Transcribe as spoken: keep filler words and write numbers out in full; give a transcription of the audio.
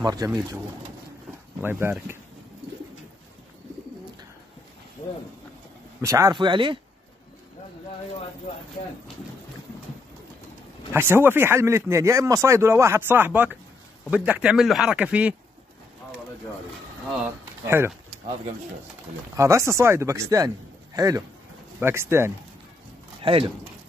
أحمر جميل جوا، الله يبارك. مش عارفه يا علي؟ لا لا، واحد واحد ثاني. هسه هو في حل من الاثنين، يا اما صايده لواحد صاحبك وبدك تعمل له حركة فيه. هذا جاري. آه. حلو. هذا قبل شوي. هذا هسه صايده باكستاني. حلو، باكستاني حلو.